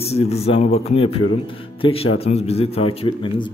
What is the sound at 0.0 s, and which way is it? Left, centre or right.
Speech, left.